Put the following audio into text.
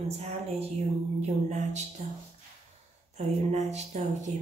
Ntxhab li yus nas tsis tau. Thaum yus nas tsis tau ces.